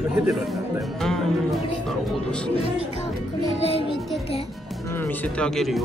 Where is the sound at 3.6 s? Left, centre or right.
Left.